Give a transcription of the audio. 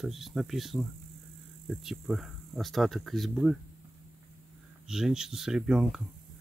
Что здесь написано? Это типа остаток избы. Женщина с ребенком.